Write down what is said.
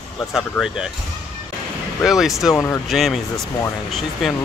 Let's have a great day. Lily's still in her jammies this morning. She's being a